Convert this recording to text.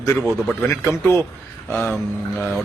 ಇರ್ಬೋದು, but when it come to